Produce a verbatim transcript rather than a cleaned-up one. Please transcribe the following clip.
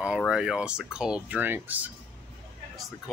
All right, y'all, it's the cold drinks. It's the cold.